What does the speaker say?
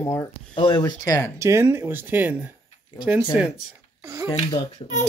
Walmart. Oh, it was 10. 10? It was 10. 10 cents. $10.